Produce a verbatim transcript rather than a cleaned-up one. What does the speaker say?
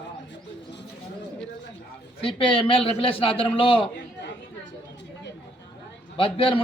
CPI ML revolution ఆధ్వర్యంలో బద్వేల్.